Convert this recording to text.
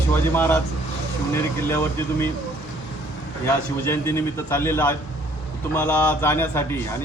शिवाजी महाराज शिवनेरी किल्ल्यावरती तुम्ही या शिवजयंतीनिमित्त चाललेला आहे. तुम्हाला जाण्यासाठी आणि